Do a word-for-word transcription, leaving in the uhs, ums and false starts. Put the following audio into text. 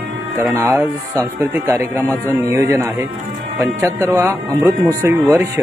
कारण आज सांस्कृतिक कार्यक्रमाचं नियोजन आहे. पंच्याहत्तरवा अमृत महोत्सवी वर्ष.